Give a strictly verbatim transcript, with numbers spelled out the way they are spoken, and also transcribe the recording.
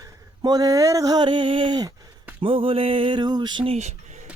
মোদের ঘরে মোগলের উষ্ণিস।